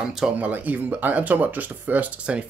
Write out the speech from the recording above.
I'm talking about like even I'm talking about just the first semi.